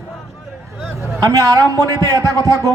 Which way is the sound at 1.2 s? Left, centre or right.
Right.